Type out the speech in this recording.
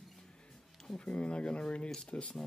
Hopefully we're not gonna release this now.